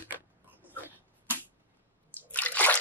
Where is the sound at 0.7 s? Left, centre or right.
Left.